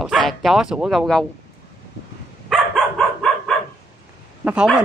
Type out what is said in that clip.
Sạc chó sủa gâu gâu. Nó phóng lên.